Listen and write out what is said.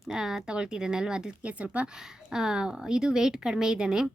ತಗೊಳ್ತಿದ್ದಾನಲ್ವ, ಅದಕ್ಕೆ ಸ್ವಲ್ಪ ಇದು ವೆಯ್ಟ್ ಕಡಿಮೆ ಇದ್ದಾನೆ.